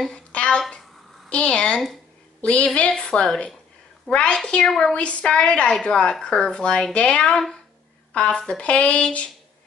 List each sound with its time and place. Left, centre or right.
0.1 s a sound: left
1.3 s a woman's voice: left
4.6 s a woman's voice: centre
4.9 s a woman's voice: left
7.3 s a woman's voice: centre